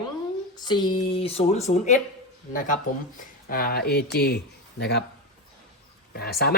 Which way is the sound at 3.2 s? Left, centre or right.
Left.